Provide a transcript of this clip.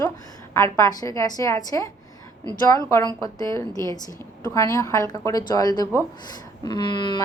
আর পাশের গ্যাসে আছে জল গরম করতে দিয়েছি, একটুখানি হালকা করে জল দেবো।